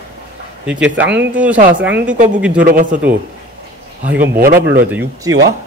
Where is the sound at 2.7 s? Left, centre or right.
Right.